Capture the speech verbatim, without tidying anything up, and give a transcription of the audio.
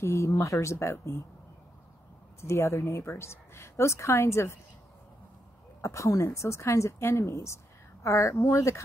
He mutters about me to the other neighbors. Those kinds of opponents, those kinds of enemies are more the